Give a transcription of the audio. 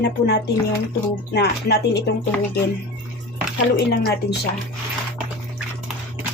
Na po natin yung tuhog na natin itong tuhugin. Haluin lang natin siya.